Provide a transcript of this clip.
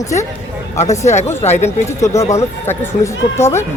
28শে August রায়দান পেয়েছি, 14,052 চাকরি সুনিশ্চিত করতে হবে।